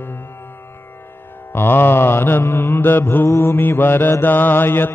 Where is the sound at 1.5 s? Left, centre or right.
Left.